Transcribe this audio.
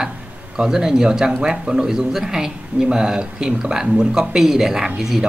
Có rất là nhiều trang web có nội dung rất hay, nhưng mà khi mà các bạn muốn copy để làm cái gì đó.